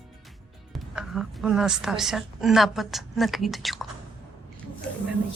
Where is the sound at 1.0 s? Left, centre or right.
Centre.